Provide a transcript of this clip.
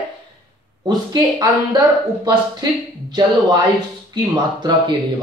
उसके अंदर उपस्थित जलवाष्प की मात्रा के लिए।